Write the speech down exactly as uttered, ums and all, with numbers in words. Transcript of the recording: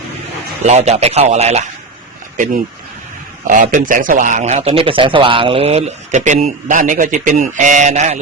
เราจะไปเข้าอะไรล่ะ เป็น เอ่อเป็นแสงสว่างนะฮะตัวนี้เป็นแสงสว่างหรือจะเป็นด้านนี้ก็จะเป็นแอร์นะ